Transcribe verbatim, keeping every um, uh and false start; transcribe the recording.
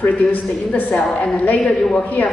Produced in the cell. And later you will hear.